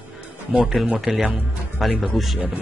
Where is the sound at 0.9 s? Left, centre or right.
Centre.